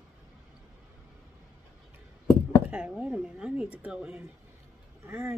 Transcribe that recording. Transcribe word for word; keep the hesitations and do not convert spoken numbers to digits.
Okay, wait a minute. I need to go and iron.